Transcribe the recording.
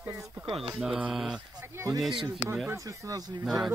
Bardzo spokojnie. Na niniejszym filmie. Na